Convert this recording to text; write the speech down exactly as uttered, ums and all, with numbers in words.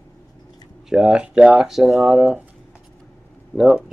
Josh Doctson auto. Nope.